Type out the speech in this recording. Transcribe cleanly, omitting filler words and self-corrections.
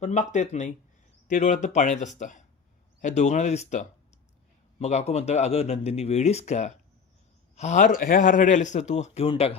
पण मागता येत नाही. ते डोळ्यात पाणी येत असतं, ह्या दोघांना दिसतं. मग काकू म्हणतं, अगं नंदिनी, वेडीस का? हा हार, ह्या हारसाठी आलीस तर तू? घेऊन टाक.